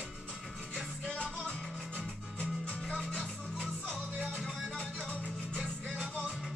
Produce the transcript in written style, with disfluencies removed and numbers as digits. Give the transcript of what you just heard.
Y es que el amor cambia su curso de año en año. Y es que el amor.